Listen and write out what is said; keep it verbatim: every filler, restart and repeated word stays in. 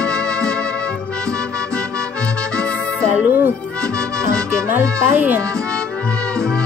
Salud, aunque mal paguen.